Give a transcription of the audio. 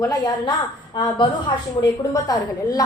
யாருன்னா பனு ஹாஷிமுடைய குடும்பத்தார்கள் எல்லாம்.